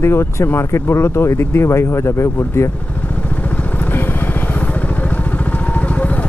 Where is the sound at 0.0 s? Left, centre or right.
Left.